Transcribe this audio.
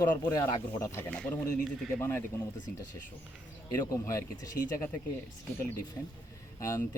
করার পরে আর আগ্রহটা থাকে না, পরে মনে হয় নিজে থেকে বানায় দিয়ে কোনো মতো সিনটা শেষ হোক, এরকম হয় আর কি। তো সেই জায়গা থেকে টোটালি ডিফারেন্ট।